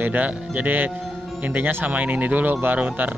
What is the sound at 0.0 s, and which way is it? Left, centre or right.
Speech, right.